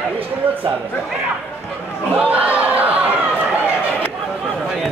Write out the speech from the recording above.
Riesco ad alzare.